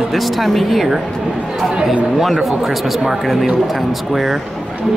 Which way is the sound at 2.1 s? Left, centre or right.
Centre.